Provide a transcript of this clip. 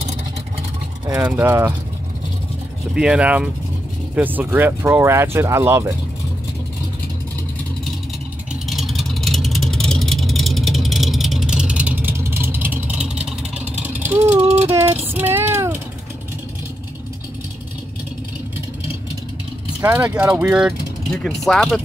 And the B&M Pistol Grip Pro Ratchet, I love it. Ooh, that smell. It's kind of got a weird, you can slap it.